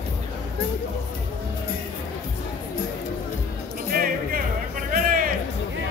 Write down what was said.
Okay, here we go. Everybody ready?